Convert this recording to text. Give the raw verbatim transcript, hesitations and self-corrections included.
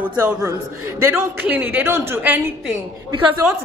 Hotel rooms. They don't clean it, they don't do anything because they want to.